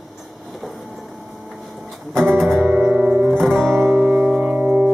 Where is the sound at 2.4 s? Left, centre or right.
Centre.